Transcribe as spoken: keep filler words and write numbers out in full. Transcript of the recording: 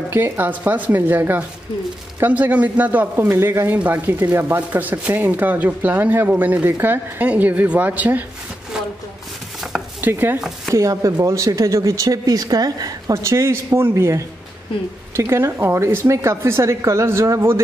के आसपास मिल जाएगा। कम से कम इतना तो आपको मिलेगा ही, बाकी के लिए आप बात कर सकते हैं। इनका जो प्लान है वो मैंने देखा है। ये भी वॉच है, ठीक है, कि यहाँ पे बॉल सेट है जो कि छः पीस का है और छः स्पून भी है, ठीक है ना। और इसमें काफ़ी सारे कलर्स जो है वो।